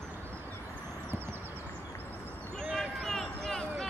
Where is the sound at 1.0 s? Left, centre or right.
Right.